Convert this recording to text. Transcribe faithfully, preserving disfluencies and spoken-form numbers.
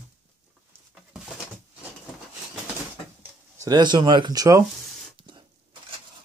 So there's the remote control.